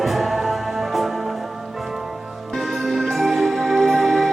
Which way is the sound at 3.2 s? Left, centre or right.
Centre.